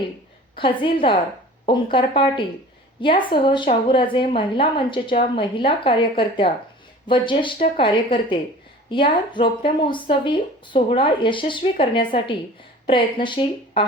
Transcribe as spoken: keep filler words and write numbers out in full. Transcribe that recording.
खजिलदार ओंकार पाटील यासह शाहूराजे महिला मंचच्या महिला कार्यकर्त्या व ज्येष्ठ कार्यकर्ते या रौप्य महोत्सवी सोहळा यशस्वी करण्यासाठी प्रयत्नशील.